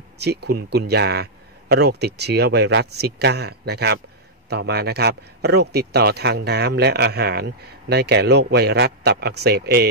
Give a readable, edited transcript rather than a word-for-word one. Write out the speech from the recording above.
ชิคุนกุนยา โรคติดเชื้อไวรัสซิก้านะครับ ต่อมานะครับ โรคติดต่อทางน้ำและอาหาร ได้แก่โรคไวรัสตับอักเสบ A